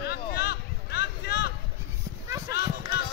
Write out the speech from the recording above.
Reakcja! Reakcja! Brawo!